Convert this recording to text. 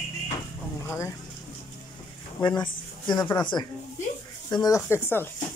Vamos a ver. Buenas, ¿tiene francés? ¿Sí? Deme 2 quetzales.